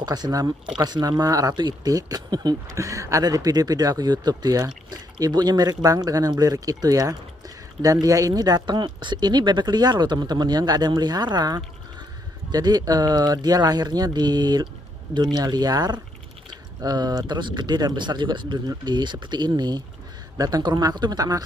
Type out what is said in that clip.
Ku kasih nama Ratu Itik. Ada di video-video aku YouTube tuh ya. Ibunya mirip banget dengan yang belirik itu ya. Dan dia ini datang, ini bebek liar loh teman-teman ya, nggak ada yang melihara. Jadi dia lahirnya di dunia liar, terus gede dan besar juga seperti ini. Datang ke rumah aku tuh minta makan.